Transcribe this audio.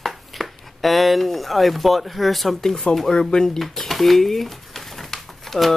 And I bought her something from Urban Decay.